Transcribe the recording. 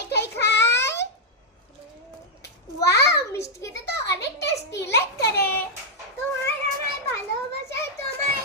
খাই খাই। ওয়াও, মিষ্টি খেতে তো অনেক টেস্টি। লাইক করে। তোমার আমার ভালোবাসা তোমায়।